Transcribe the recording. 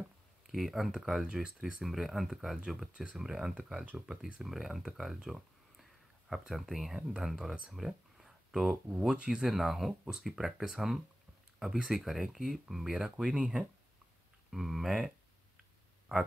कि अंतकाल जो स्त्री सिमरे, अंतकाल जो बच्चे सिमरे, अंतकाल जो पति सिमरे, अंतकाल जो आप जानते ही हैं धन दौलत सिमरे। तो वो चीज़ें ना हो, उसकी प्रैक्टिस हम अभी से करें कि मेरा कोई नहीं है, मैं।